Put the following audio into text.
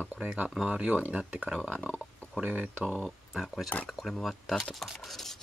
これが回るようになってからは、これと、あ、これじゃないか、これ回ったとか。